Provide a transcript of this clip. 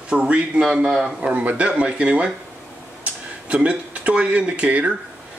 For reading on, or my depth mic anyway. It's a Mitutoyo indicator.